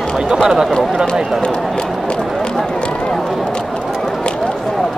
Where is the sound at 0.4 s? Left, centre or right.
Centre.